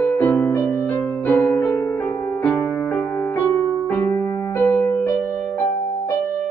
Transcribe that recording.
(no speech)